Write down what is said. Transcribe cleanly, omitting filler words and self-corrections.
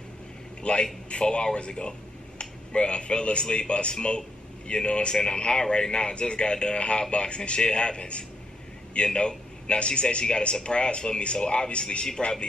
Like 4 hours ago. Bro, I fell asleep, I smoked, you know what I'm saying? I'm high right now. I just got done hotboxing. Shit happens, you know? Now, she said she got a surprise for me, so obviously she probably